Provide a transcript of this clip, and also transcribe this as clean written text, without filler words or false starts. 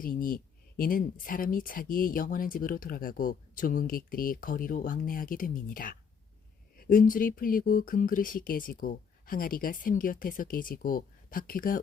리니 이는 사람이 자기의 영원한 집으로 돌아가고 조문객들이 거리로 왕래하게 됨이니라. 은줄이 풀리고 금그릇이 깨지고 항아리가 샘 곁에서 깨지고 바퀴가